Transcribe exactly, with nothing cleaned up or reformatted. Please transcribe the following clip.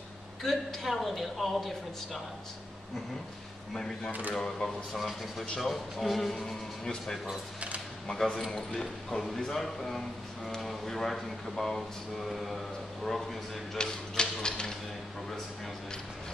Good talent in all different styles. Mm-hmm. Maybe material about the Pink Floyd show on newspaper magazine called Lizard, and uh, we're writing about uh, rock music, jazz, jazz rock music, progressive music.